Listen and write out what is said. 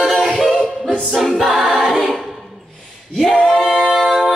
The heat with somebody. Yeah.